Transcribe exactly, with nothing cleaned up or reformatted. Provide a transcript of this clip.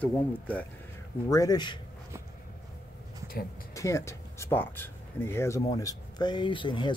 The one with the reddish Tint. tint spots. And he has them on his face, and he has